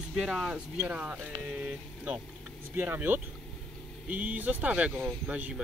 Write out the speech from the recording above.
Zbiera miód i zostawia go na zimę.